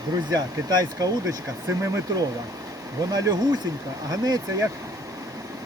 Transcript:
Друзья, китайська удочка 7-метрова. Вона легусенька, а гнеться як.